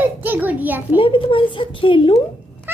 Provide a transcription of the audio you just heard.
उसकी गुड़िया से। मैं भी तुम्हारे साथ खेल लूं?